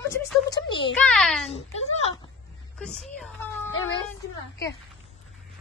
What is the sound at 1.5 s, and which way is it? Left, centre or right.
Speech, centre.